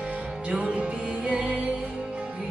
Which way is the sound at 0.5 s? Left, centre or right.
Right.